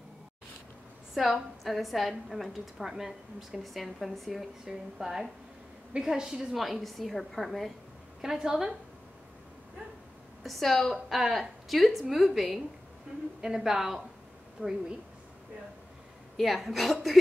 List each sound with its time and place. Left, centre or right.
1.1 s a woman's voice: centre
6.5 s a woman's voice: centre
8.2 s a woman's voice: centre
10.4 s a woman's voice: centre
14.6 s speech: right
16.3 s a woman's voice: centre